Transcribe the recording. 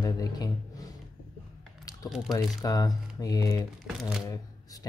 देखें तो ऊपर इसका ये।